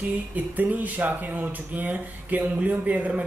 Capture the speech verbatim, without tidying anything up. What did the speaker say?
की इतनी शाखें हो चुकी हैं कि उंगलियों पे अगर मैं।